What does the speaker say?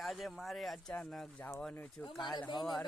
આજે મારે અચાનક જવાનું છું કાલ સવાર.